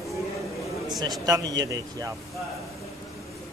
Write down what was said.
System ये देखिए आप।